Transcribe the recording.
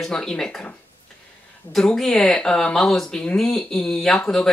I mekano. Drugi je malo ozbiljniji i jako dobar.